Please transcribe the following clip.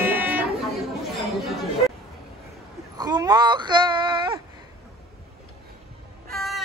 Goedemorgen!